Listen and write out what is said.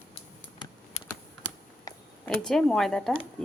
এই যে ময়দাটা।